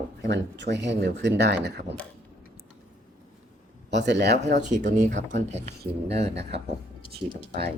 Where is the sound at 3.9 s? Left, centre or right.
Right.